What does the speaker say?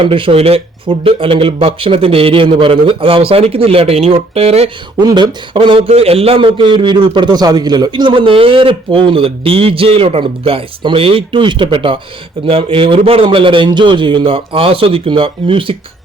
Country ഷോയിലെ food അല്ലെങ്കിൽ ഭക്ഷണത്തിന്റെ area എന്ന് പറയുന്നത്. അത് അവസാനിക്കുന്നില്ല കേട്ടോ, ഇനി ഒട്ടേറെ ഉണ്ട്. അപ്പോൾ നമുക്ക് എല്ലാം നമുക്ക് ഈ ഒരു വീഡിയോ ഉൾപ്പെടുത്താൻ സാധിക്കില്ലല്ലോ. ഇനി നമ്മൾ നേരെ പോകുന്നത് DJ-യിലോട്ടാണ് ഗായ്സ്. നമ്മൾ ഏറ്റവും ഇഷ്ടപ്പെട്ട, ഒരുപാട് നമ്മളെല്ലാവരും എൻജോയ് ചെയ്യുന്ന, ആസ്വദിക്കുന്ന മ്യൂസിക്.